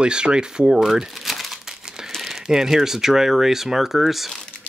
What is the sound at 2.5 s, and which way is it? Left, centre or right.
Speech, centre.